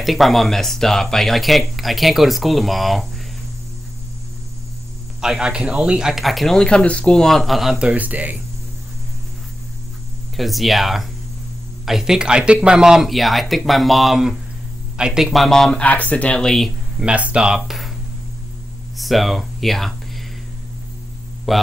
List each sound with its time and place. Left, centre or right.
0.0 s speech: centre
5.2 s speech: centre
7.8 s speech: right
10.3 s speech: centre
15.8 s speech: left; by 16.7 s centre
17.0 s speech: centre
18.9 s speech: centre
21.5 s speech: centre